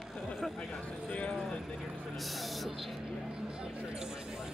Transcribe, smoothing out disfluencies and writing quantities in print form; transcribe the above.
Yeah.